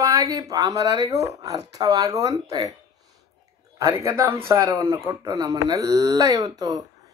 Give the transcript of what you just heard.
ಪಾಮರರಿಗೂ ಅರ್ಥವಾಗುವಂತೆ ಹರಿಕಥಾಂಸಾರವನ್ನು ಕೊಟ್ಟು ನಮ್ಮನ್ನೆಲ್ಲ ಇವತ್ತು.